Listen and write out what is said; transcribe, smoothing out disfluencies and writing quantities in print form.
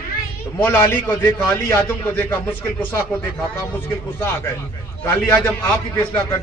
तो मौला अली को देखा, अली आजम को देखा, मुश्किल कुशा को देखा, कहा मुश्किल कुशा आ गए। कहा अली आजम आप ही फैसला कर।